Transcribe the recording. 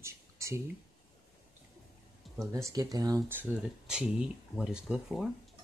Tea. But let's get down to the tea, what it's good for.